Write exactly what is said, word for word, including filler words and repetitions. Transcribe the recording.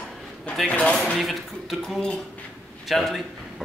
And take it out and leave it to cool gently.